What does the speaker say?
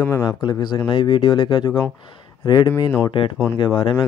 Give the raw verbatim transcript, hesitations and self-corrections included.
में मैं आपके लिए फिर से एक नई वीडियो लेकर आ चुका हूँ Redmi Note eight phone के बारे में।